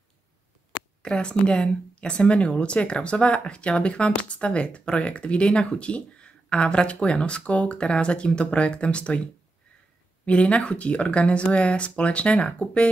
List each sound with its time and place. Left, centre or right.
1.0 s speech: centre